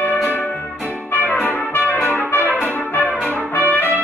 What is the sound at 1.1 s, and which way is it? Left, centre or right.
Trumpet, left.